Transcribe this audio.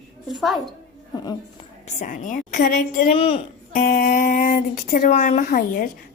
Free Fire. Hı hı. Bir saniye. Karakterim gitarı var mı? Hayır.